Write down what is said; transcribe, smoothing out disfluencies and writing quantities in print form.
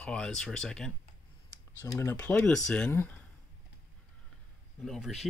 Pause for a second. So I'm going to plug this in, and over here.